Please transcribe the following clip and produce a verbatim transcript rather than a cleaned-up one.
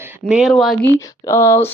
ನೇರವಾಗಿ.